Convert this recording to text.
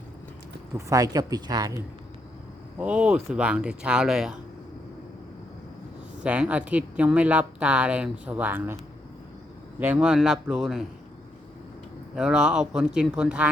ดูไฟเจ้าปีชาดิ โอ้ สว่างแต่เช้าเลยอะ แสงอาทิตย์ยังไม่ลับตาเลย สว่างเลย แสดงว่ารับรู้เลย เดี๋ยวรอเอาผลกินผลทาน